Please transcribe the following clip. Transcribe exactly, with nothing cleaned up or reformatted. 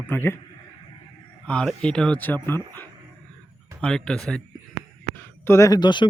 আপনাকে। আর এটা হচ্ছে আপনার আরেকটা সাইড। তো দেখেন দর্শক।